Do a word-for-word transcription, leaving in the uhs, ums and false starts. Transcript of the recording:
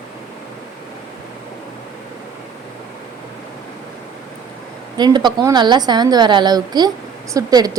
ரெண்டு பக்கமும் நல்லா செவந்து வர அளவுக்கு சுட்டு எடுத்து.